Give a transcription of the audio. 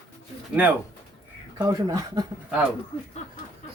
নেও। খাও শোনা। খাও।